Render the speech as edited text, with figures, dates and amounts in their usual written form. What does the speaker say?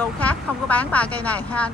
Khác không có bán ba cây này ha.